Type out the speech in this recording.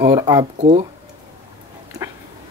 और आपको।